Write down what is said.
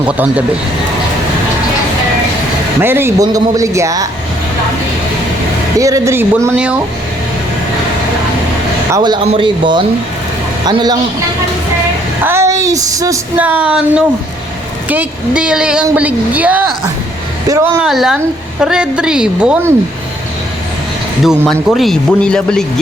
Pamangkuton ta bi. May ribbon kamo baligya? Ti red ribbon man niyo. Ah, wala kamo ribbon? Ano lang? Ay, sus, nano. Cake dili ang baligya. Pero ang ngalan, Red Ribbon. Duman ko ribbon nila baligya.